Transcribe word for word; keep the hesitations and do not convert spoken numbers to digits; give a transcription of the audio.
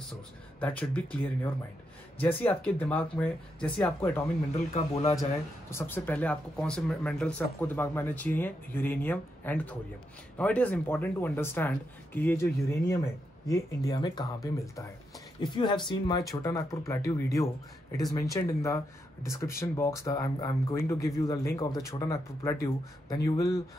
Source. That should be clear in your mind. जैसे ही आपके दिमाग में, जैसे ही आपको एटॉमिक मिनरल का बोला जाए तो सबसे पहले आपको कौन से मिनरल्स आपको दिमाग में आने चाहिए? Uranium and thorium. Now it is important to understand कि ये जो यूरेनियम है ये इंडिया में कहाँ पे मिलता है। If you have seen my Chota Nagpur Plateau video, it is mentioned in the description box. The I'm, I'm going to give you the link of the Chota Nagpur Plateau. Then you will